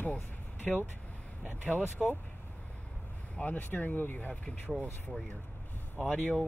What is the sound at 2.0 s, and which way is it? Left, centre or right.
Speech, centre.